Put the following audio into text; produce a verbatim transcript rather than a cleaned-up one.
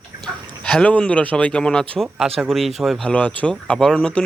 Hello বন্ধুরা, সবাই কেমন আছো? আশা করি সবাই ভালো আছো। আবারও নতুন।